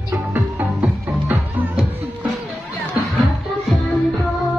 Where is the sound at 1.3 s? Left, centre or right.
Right.